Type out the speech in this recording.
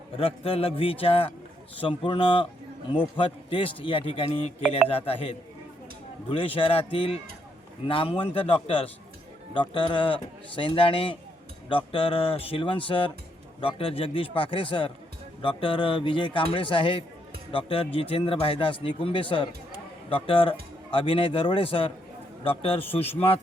रक्तलघवीच्या संपूर्ण मोफत टेस्ट या ठिकाणी केल्या जात आहेत. धुळे शहरातील नामवंत doctors, doctor Saindane, doctor Shilwant sir, doctor Jagdish Pakhare sir, doctor Vijay Kamble Saheb, doctor Jitendra Bhaidas Nikumbhe sir, doctor Abhinay Darode sir, doctor Sushma.